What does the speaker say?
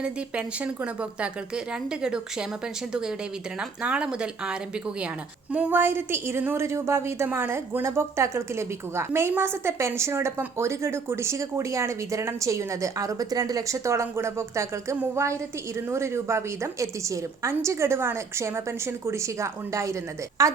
നിധി pension ഗുണഭോക്താക്കൾക്ക് 2 ഗഡു ക്ഷേമ പെൻഷൻ തുകയുടെ വിതരണം നാളെ മുതൽ ആരംഭിക്കുകയാണ്. 3200 രൂപ വീതമാണ് ഗുണഭോക്താക്കൾക്ക് ലഭിക്കുക. മെയ് മാസത്തെ പെൻഷനോടൊപ്പം ഒരു ഗഡു കുടിശ്ശിക കൂടിയാണ് വിതരണം ചെയ്യുന്നത്. 62 ലക്ഷത്തോളം ഗുണഭോക്താക്കൾക്ക് 3200 രൂപ വീതം എത്തിച്ചേരും. 5 ഗഡുവാണ് ക്ഷേമ പെൻഷൻ കുടിശ്ശിക ഉണ്ടായിരുന്നത്.